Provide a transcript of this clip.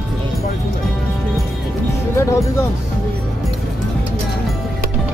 Sylhet Habiganj.